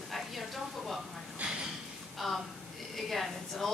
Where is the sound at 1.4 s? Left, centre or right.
Right.